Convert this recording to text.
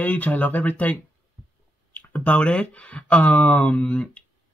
I love everything about it.